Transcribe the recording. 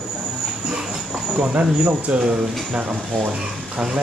ก่อนหน้านี้เราเจอนางอัมพรครั้งแรก